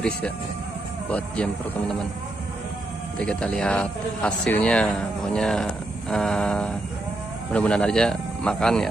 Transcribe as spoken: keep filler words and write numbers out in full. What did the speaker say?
Ya buat jumper teman-teman. Nanti kita lihat hasilnya, pokoknya uh, mudah-mudahan aja makan ya.